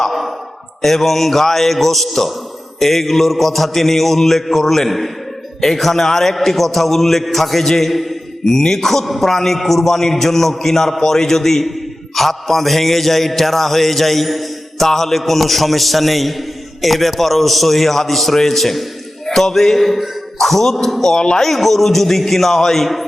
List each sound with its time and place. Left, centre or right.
0.8 s a man's voice: centre
2.7 s mantra: centre
5.5 s a man's voice: centre
12.1 s mantra: centre
19.3 s a man's voice: centre
21.0 s speech: left
21.4 s a man's voice: centre